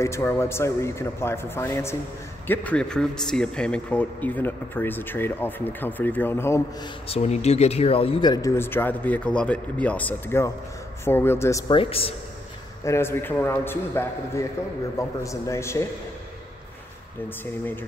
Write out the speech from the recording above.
To our website where you can apply for financing, get pre-approved, see a payment quote, even appraise a trade, all from the comfort of your own home. So when you do get here, all you got to do is drive the vehicle, love it, you'll be all set to go. Four-wheel disc brakes. And as we come around to the back of the vehicle, rear bumper is in nice shape. Didn't see any major